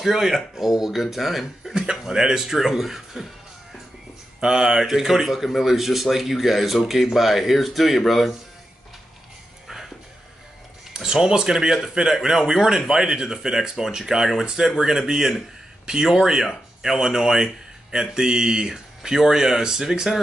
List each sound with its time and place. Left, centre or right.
0.0 s speech: centre
4.4 s speech: centre
10.9 s speech: centre